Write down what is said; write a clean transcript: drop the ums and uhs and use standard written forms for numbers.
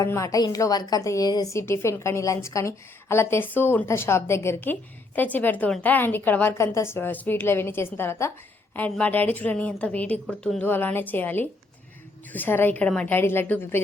అనమాట. ఇంట్లో వర్క్ అంతా చేసేసి టిఫిన్ కానీ లంచ్ కానీ అలా తెస్తూ ఉంటా, షాప్ దగ్గరికి తెచ్చి పెడుతూ ఉంటా. అండ్ ఇక్కడ వర్క్ అంతా స్వీట్లు అవన్నీ చేసిన తర్వాత అండ్ మా డాడీ చూడండి ఎంత వేడి కొడుతుందో, అలానే చేయాలి. చూసారా, ఇక్కడ మా డాడీ లడ్డు ప్రిపేర్.